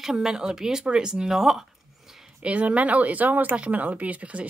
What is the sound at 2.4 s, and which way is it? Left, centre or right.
Speech, right.